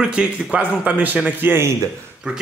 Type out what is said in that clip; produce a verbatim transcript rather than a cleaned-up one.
Por que que quase não tá mexendo aqui ainda? Porque